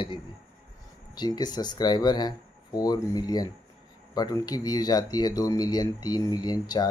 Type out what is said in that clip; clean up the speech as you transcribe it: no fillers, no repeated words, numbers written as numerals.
दीदी, जिनके सब्सक्राइबर हैं 4 मिलियन, बट उनकी व्यूज आती है 2 मिलियन, 3 मिलियन, 4।